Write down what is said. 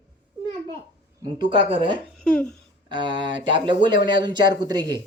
मग तू का कर, त्या आपल्या गोल्यावाने अजून चार कुत्रे घे.